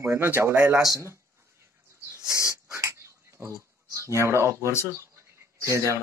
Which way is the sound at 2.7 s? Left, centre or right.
Right.